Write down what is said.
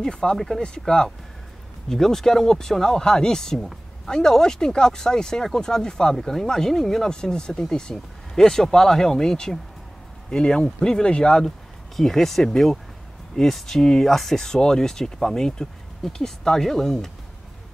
De fábrica neste carro. Digamos que era um opcional raríssimo. Ainda hoje tem carro que sai sem ar-condicionado de fábrica, né? Imagina em 1975. Esse Opala realmente, ele é um privilegiado que recebeu este acessório, este equipamento e que está gelando.